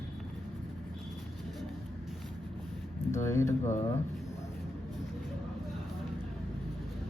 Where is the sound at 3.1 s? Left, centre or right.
Centre.